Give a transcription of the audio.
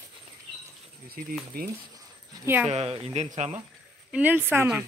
You see these beans? It's Indian Tsamma. Indian Tsamma.